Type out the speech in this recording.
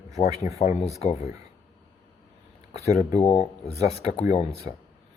Właśnie fal mózgowych, które było zaskakujące.